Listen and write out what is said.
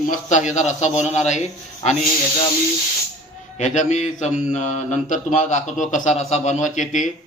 मस्त याचा रस्सा बनवणार आहे आणि ह्याचा मी नंतर तुम्हाला दाखवतो कसा रस्सा बनवायचे ते.